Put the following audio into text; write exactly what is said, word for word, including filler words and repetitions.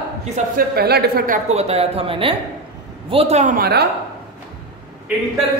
कि सबसे पहला डिफेक्ट आपको बताया था मैंने, वो था हमारा इंटर।